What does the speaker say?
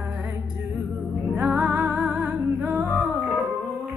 I do not know.